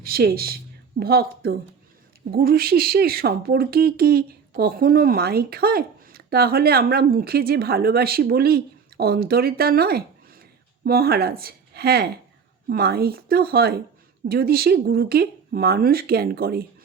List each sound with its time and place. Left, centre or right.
0.0 s speech: right